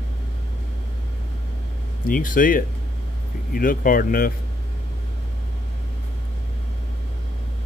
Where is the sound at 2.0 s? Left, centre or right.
Left.